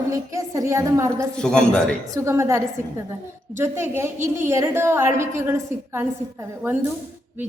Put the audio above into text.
ಹೋಗ್ಲಿಕ್ಕೆ ಸರಿಯಾದ ಮಾರ್ಗ ಸಿಗ್ತದೆ. ಸುಗಮ ದಾರಿ. ಸುಗಮ ದಾರಿ ಸಿಗ್ತದೆ. ಜೊತೆಗೆ ಇಲ್ಲಿ ಎರಡು ಆಳ್ವಿಕೆಗಳು ಕಾಣಸಿಗ್ತವೆ. ಒಂದು.